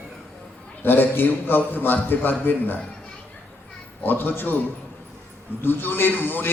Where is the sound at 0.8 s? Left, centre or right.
Left.